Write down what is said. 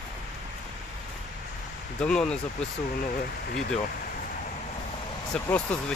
Давно не записував нове відео. Це просто.